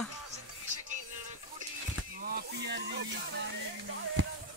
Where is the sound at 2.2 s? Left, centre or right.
Right.